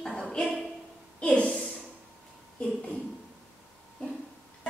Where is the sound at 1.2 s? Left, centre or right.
Centre.